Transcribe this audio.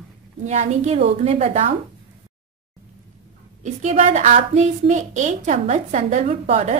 यानी कि रोगने बादाम। इसके बाद आपने इसमें 1 चम्मच संदलवुड पाउडर